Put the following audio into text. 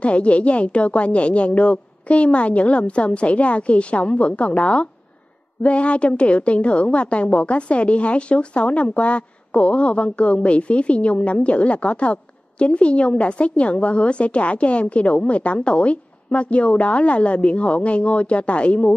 Thể dễ dàng trôi qua nhẹ nhàng được khi mà những lùm xùm xảy ra khi sống vẫn còn đó. Về 200 triệu tiền thưởng và toàn bộ các xe đi hát suốt 6 năm qua của Hồ Văn Cường bị phía Phi Nhung nắm giữ là có thật. Chính Phi Nhung đã xác nhận và hứa sẽ trả cho em khi đủ 18 tuổi, mặc dù đó là lời biện hộ ngây ngô cho tà ý muốn.